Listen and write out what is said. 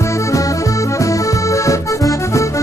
(no speech)